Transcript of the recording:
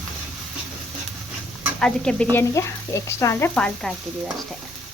ಅದಕ್ಕೆ ಬಿರಿಯಾನಿಗೆ ಎಕ್ಸ್ಟ್ರಾ ಅಂದರೆ ಪಾಲಕ್ ಹಾಕಿದ್ದೀವಿ ಅಷ್ಟೇ.